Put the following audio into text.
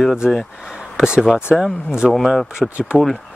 את זה פסיבציה, זה אומר פשוט טיפול.